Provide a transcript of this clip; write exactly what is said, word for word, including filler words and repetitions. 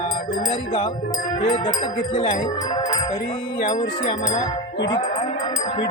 डोंगारी गाव हे दत्तक घेतलेलं आहे. तरी यावर्षी आम्हाला पिढी.